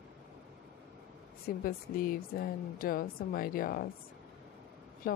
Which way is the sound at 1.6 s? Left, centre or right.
Left.